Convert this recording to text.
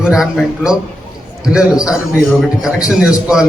ఎన్విరాన్మెంట్లో పిల్లలు, సార్ మీరు ఒకటి కరెక్షన్ చేసుకోవాలి.